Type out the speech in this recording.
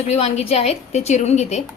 सगळी वांगी जी आहेत ते चिरून घेते.